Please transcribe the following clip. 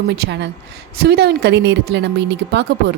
My channel. சுவிதாவின் கதை நேரத்தில் நம்ம இன்றைக்கி பார்க்க போகிறது.